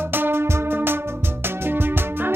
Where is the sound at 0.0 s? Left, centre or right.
Right.